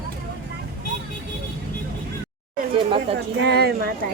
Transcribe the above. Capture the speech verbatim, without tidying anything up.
જય માતાજી. જય માતા.